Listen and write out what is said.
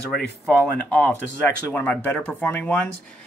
Already fallen off. This is actually one of my better performing ones.